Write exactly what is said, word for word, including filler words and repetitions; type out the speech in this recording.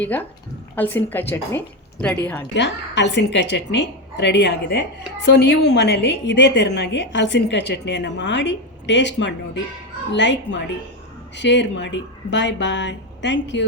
ಈಗ ಹಲಸಿನಕಾಯಿ ಚಟ್ನಿ ರೆಡಿ ಆಗಿ ಹಲಸಿನಕಾಯಿ ಚಟ್ನಿ ರೆಡಿ ಆಗಿದೆ. ಸೊ ನೀವು ಮನೇಲಿ ಇದೇ ತೆರನಾಗಿ ಹಲಸಿನಕಾಯಿ ಚಟ್ನಿಯನ್ನು ಮಾಡಿ ಟೇಸ್ಟ್ ಮಾಡಿ ನೋಡಿ, ಲೈಕ್ ಮಾಡಿ, ಶೇರ್ ಮಾಡಿ. Bye bye, thank you.